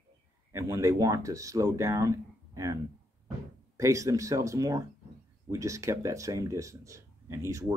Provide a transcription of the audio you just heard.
And when they want to slow down and pace themselves more, we just kept that same distance. And he's working.